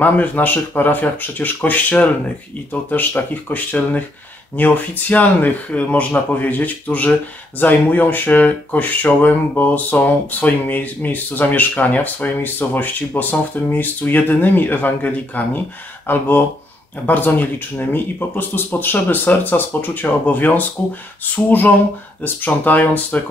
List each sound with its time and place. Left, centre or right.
0.0 s speech: left